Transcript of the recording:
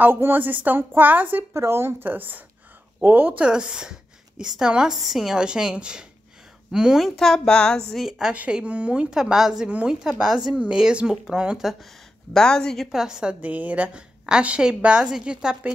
Algumas estão quase prontas, outras estão assim, ó, gente. Muita base, achei muita base, muita base mesmo pronta. Base de passadeira, achei base de tapete.